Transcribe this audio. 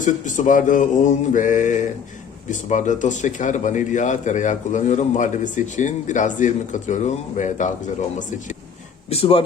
Süt, bir su bardağı un ve bir su bardağı toz şeker, vanilya, tereyağı kullanıyorum. Muhallebisi için biraz da irmik katıyorum ve daha güzel olması için. Bir su bardağı